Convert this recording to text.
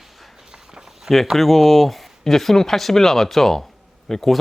예, 그리고 이제 수능 80일 남았죠. 고3